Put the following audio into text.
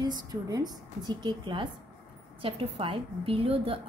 Students, GK class, chapter 5, Below the